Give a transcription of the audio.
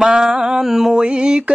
បានមួយ។